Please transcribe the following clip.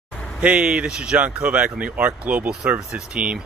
Hey, this is John Kovac on the ARC Global Services team.